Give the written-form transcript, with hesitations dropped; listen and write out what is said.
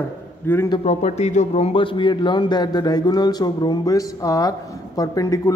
During the properties of rhombus, we had learned that the diagonals of rhombus are perpendicular.